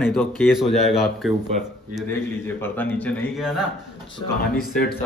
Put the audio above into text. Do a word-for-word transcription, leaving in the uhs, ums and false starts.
नहीं तो केस हो जाएगा आपके ऊपर। ये देख लीजिए, पर्दा नीचे नहीं गया ना तो कहानी सेट।